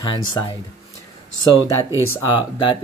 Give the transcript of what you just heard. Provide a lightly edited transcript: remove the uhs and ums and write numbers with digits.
Hand side. So that is